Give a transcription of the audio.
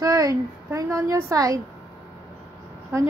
Turn. Turn on your side. On